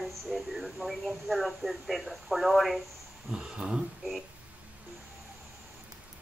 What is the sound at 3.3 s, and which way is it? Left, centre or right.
Speech, centre.